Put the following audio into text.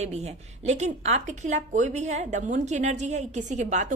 भी है, लेकिन आपके खिलाफ कोई भी है, the moon की एनर्जी है, किसी के बातों।